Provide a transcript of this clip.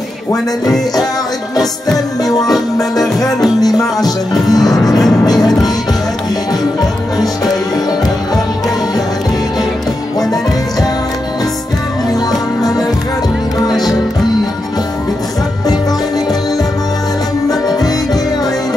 وأنا ليه قاعد مستني وعمال أغني ما عشان تيجي، ما انت هتيجي هتيجي ولو مش جاية المرة الجاية هتيجي. وأنا ليه قاعد مستني وعمال أغني ما عشان تيجي، بتخبي في عينك اللمعة لما بتيجي عيني.